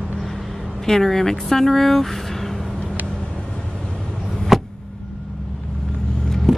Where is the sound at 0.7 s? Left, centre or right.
Centre.